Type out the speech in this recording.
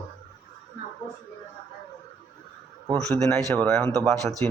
পরশু দিন আইসা পড়ো, এখন তো বাসা চিনো।